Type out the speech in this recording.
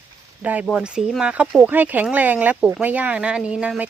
ได้บอนสีมาเขาปลูกให้แข็งแรงและปลูกไม่ยากนะ อันนี้นะไม่